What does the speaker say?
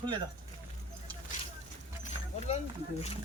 খুলে দাও।